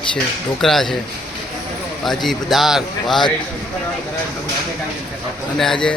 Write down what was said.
છે, ઢોકળા છે, ભાજી, દાળ, ભાત અને આજે.